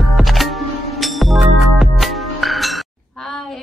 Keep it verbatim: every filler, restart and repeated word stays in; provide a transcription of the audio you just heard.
Hi.